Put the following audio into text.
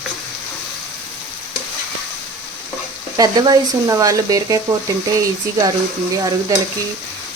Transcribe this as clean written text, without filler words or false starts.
పెద్ద వయసు ఉన్న వాళ్ళు బీరకాయ కూర తింటే ఈజీగా అరుగుతుంది. అరుగుదలకి